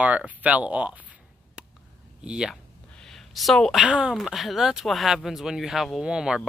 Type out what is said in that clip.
Fell off. Yeah. So, that's what happens when you have a Walmart.